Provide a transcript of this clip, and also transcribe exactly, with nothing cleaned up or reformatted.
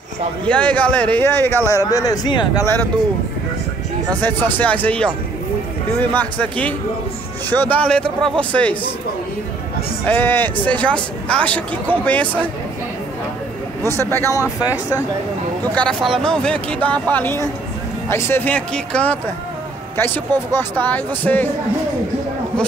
E aí, galera, e aí, galera, belezinha? Galera do, das redes sociais aí, ó. Piuí Marques aqui. Deixa eu dar a letra pra vocês. É, você já acha que compensa você pegar uma festa que o cara fala, não, vem aqui dar uma palhinha. Aí você vem aqui e canta. Que aí se o povo gostar, aí você,